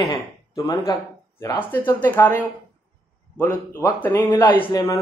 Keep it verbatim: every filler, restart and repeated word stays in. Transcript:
हैं। तो मैंने कहा रास्ते चलते खा रहे हो? बोले वक्त नहीं मिला इसलिए मैंने।